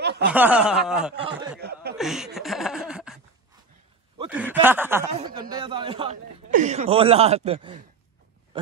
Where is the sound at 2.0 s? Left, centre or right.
Centre.